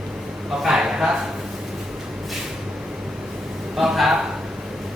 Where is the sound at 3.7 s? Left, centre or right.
Centre.